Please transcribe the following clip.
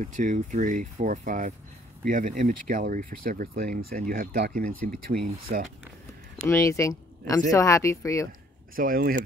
2, 3, 4, 5. You have an image gallery for several things, and you have documents in between. So amazing. I'm so happy for you. So I only have